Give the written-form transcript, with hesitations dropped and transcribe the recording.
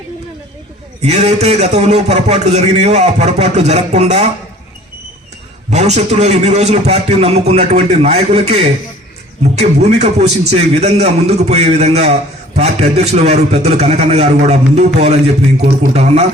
ఏదైతే గతంలో పొరపాట్లు జరిగినాయో ఆ పొరపాట్లు జరగకుండా భవిష్యత్తులో ఇన్ని రోజులు పార్టీని నమ్ముకున్నటువంటి నాయకులకే ముఖ్య భూమిక పోషించే విధంగా ముందుకు పోయే విధంగా పార్టీ అధ్యక్షుల వారు పెద్దలు కనకన్న గారు కూడా ముందుకు పోవాలని చెప్పి నేను కోరుకుంటా ఉన్నా.